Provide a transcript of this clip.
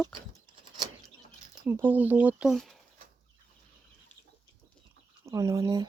Болото. Вон вони.